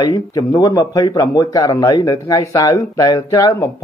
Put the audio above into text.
ចំនួន26ករណីនៅថ្ងៃសៅរ៍ ដែលច្រើនបំផុត។